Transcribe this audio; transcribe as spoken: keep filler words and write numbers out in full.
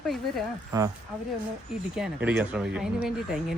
അപ്പൊ ഇവര് ആ. അവരെ ഒന്ന് ഇടിക്കാനൊക്കെ ഇടിക്കാൻ ശ്രമിക്കും. അതിന് വേണ്ടിയിട്ടാ ഇങ്ങനെ.